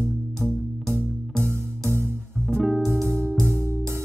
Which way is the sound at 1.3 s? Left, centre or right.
Right.